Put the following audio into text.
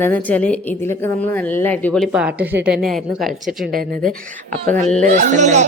എന്താണെന്ന് വെച്ചാൽ ഇതിലൊക്കെ നമ്മൾ നല്ല അടിപൊളി പാട്ടിട്ടിട്ട് തന്നെയായിരുന്നു കളിച്ചിട്ടുണ്ടായിരുന്നത്. അപ്പോൾ നല്ല രസമുണ്ടായിരുന്നു.